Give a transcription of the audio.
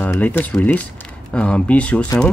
Latest release, B07.